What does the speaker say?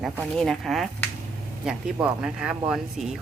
แล้วก็นี่นะคะ อย่างที่บอกนะคะ บอนสี